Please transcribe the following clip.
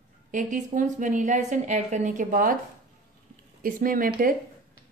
1 teaspoon vanilla essence add करने के बाद इसमें मैं फिर